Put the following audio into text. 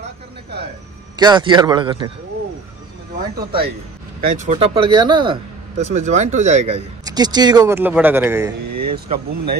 बड़ा करने का है। क्या हथियार बड़ा करने का? इसमें ज्वाइंट होता है, कहीं छोटा पड़ गया ना तो इसमें ज्वाइंट हो जाएगा। ये किस चीज को मतलब बड़ा करेगा ये? ये उसका बूम नहीं।